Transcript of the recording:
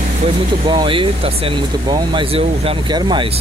Foi muito bom aí, tá sendo muito bom, mas eu já não quero mais.